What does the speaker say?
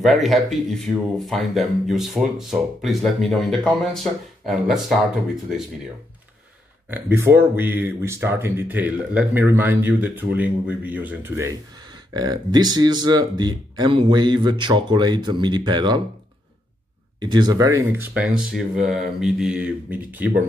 Very happy if you find them useful, so please let me know in the comments, and let's start with today's video. Before we start in detail, let me remind you the tooling we will be using today. This is the MWave Chocolate MIDI pedal. It is a very inexpensive MIDI keyboard,